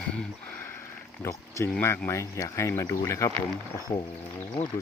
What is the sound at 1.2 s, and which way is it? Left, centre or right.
Speech, left.